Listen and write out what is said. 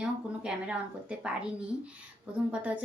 কোনো camera on করতে পারিনি। প্রথম কথা হচ্ছে।